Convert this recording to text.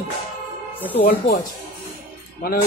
একটু অল্প আছে, মানে।